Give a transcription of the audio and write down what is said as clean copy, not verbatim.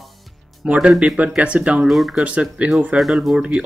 Model paper कैसे download कर सकते हो फेडरल बोर्ड की।